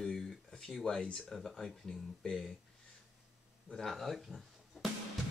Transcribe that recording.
A few ways of opening beer without an opener.